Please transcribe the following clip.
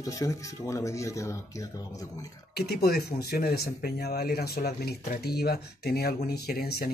Situaciones que se tomó la medida que acabamos de comunicar. ¿Qué tipo de funciones desempeñaba él? ¿Eran solo administrativas? ¿Tenía alguna injerencia?